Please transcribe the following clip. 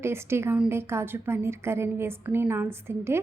టేస్టీగా ఉండే కాజు పన్నీర్ కర్రీని వేసుకుని నాన్స్ తింటే.